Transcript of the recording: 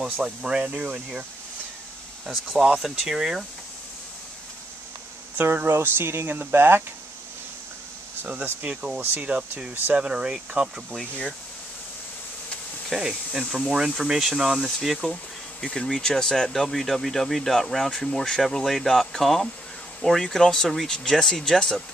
Almost like brand new in here. Has cloth interior. Third row seating in the back. So this vehicle will seat up to 7 or 8 comfortably here. Okay, and for more information on this vehicle, you can reach us at www.roundtreemoorechevrolet.com, or you could also reach Jesse Jessup.